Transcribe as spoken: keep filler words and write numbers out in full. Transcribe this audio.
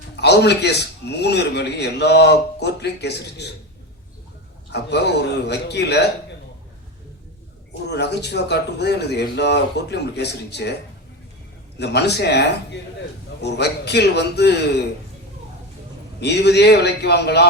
அவங்களுக்கு கேஸ் மூணு பேர் மேலேயும் எல்லா கோர்ட்லேயும் கேஸ் இருந்துச்சு. அப்போ ஒரு வக்கீலை ஒரு நகைச்சுவை காட்டும்போது எனக்கு எல்லா கோர்ட்லேயும் உங்களுக்கு கேஸ் இருந்துச்சு. இந்த மனுஷன் ஒரு வக்கீல் வந்து நீதிபதியே விலைக்கு வாங்கலாம்.